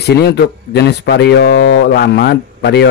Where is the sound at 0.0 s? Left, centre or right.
Left.